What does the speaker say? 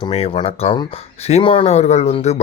வணக்கம். சீமான் அவர்கள் வந்து.